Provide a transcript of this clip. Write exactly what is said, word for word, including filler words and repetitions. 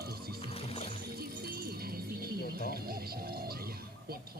ทิฟฟี่ไทยสีเขียว ใช้ยาปวดคอ